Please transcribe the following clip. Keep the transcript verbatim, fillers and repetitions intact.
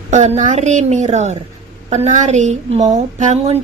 Penari mirror. Penari Mo bangun.